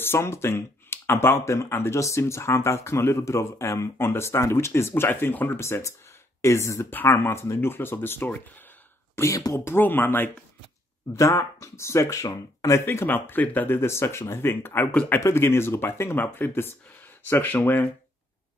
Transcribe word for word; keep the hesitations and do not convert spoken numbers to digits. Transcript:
Something about them, and they just seem to have that kind of little bit of um understanding, which is, which I think one hundred percent is the paramount and the nucleus of this story. But yeah, but bro, man, like that section, and I think I might have played that this section, I think, I because I played the game years ago, but I think I might have played this section where